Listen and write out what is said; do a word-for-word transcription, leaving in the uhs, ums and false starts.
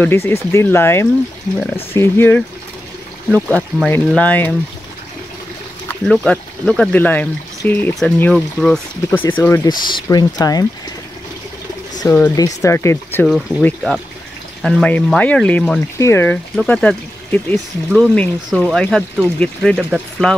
So this is the lime. Let us see here. Look at my lime. Look at look at the lime. See, it's a new growth because it's already springtime. So they started to wake up. And my Meyer lemon here, look at that, it is blooming. So I had to get rid of that flower.